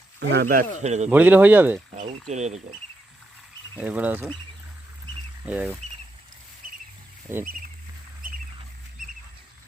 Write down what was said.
হ্যাঁ, ব্যাস, ছেড়ে দাও। ভরে দিলে হয়ে যাবে। হ্যাঁ, ও চলে যাবে জল। এরপরে আসো, এই দেখো, এই।